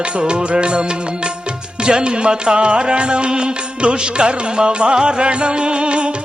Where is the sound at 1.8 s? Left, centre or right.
Right.